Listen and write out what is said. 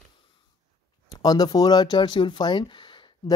On the 4-hour charts, you will find